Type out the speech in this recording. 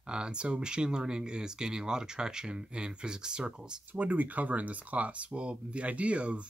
And so machine learning is gaining a lot of traction in physics circles. So what do we cover in this class? Well, the idea of